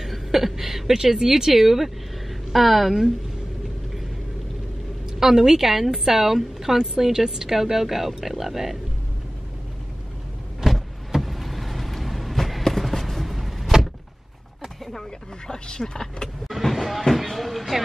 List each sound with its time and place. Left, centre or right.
0.0 s a woman's voice: centre
5.2 s a woman's voice: centre
10.6 s vehicle: centre
15.4 s speech: centre
16.4 s vehicle: centre
17.1 s a sound: centre